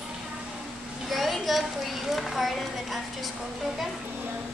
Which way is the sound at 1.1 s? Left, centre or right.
Centre.